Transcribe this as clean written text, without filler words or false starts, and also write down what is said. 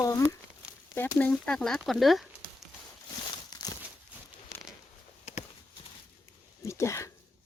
ม แป๊บหนึ่งตั้งหลักก่อนเด้อ นี่จ้ะ